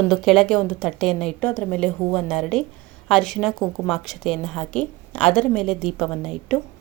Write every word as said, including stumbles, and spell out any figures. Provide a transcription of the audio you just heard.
ಒಂದು ಕೆಳಗೆ ಒಂದು ತಟ್ಟೆಯನ್ನು ಇಟ್ಟು ಅದರ ಮೇಲೆ ಹೂವನ್ನು ಹರಡಿ ಅರಿಶಿನ ಕುಂಕುಮಾಕ್ಷತೆಯನ್ನು ಹಾಕಿ ಅದರ ಮೇಲೆ ದೀಪವನ್ನು ಇಟ್ಟು.